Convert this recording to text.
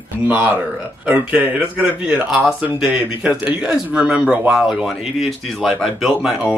Madara. Okay, it is gonna be an awesome day because you guys remember a while ago on ADHD's Life, I built my own